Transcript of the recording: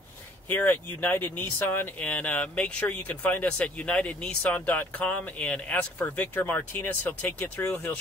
here at United Nissan, and make sure you can find us at unitednissan.com and ask for Victor Martinez. He'll take you through. He'll